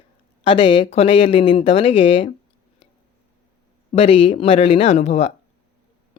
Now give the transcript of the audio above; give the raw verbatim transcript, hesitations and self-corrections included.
ಅದೇ ಕೊನೆಯಲ್ಲಿ ನಿಂತವನಿಗೆ ಬರೀ ಮರಳಿನ ಅನುಭವ.